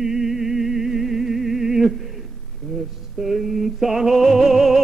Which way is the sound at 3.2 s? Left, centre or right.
Centre.